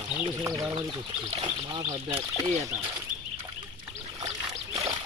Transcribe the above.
সঙ্গে সঙ্গে বারবারই করছি। মাছ আর দেখ এই এটা।